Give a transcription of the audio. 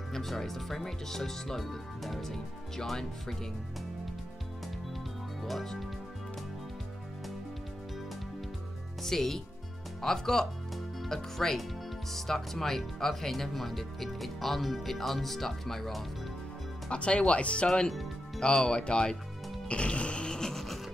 I'm sorry, is the frame rate just so slow that there is a giant frigging... What? See, I've got a crate stuck to my... Okay, never mind. It unstuck to my raft. I'll tell you what, it's so... Oh, I died.